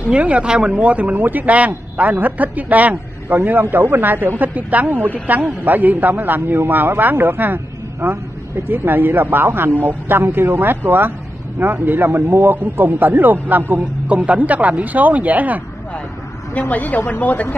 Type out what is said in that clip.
Nếu như theo mình mua thì mình mua chiếc đen, tại mình thích chiếc đen. Còn như ông chủ bên này thì ông thích chiếc trắng, mua chiếc trắng, bởi vì người ta mới làm nhiều màu mới bán được ha. Đó, cái chiếc này vậy là bảo hành 100 km của nó, vậy là mình mua cũng cùng tỉnh luôn, làm cùng tỉnh chắc làm biển số nó dễ ha. Đúng rồi. Nhưng mà ví dụ mình mua tỉnh.